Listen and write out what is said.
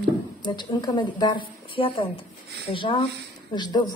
Deci încă dar fii atent, deja își dă.